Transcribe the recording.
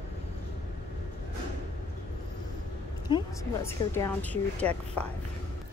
Okay, so let's go down to deck 5.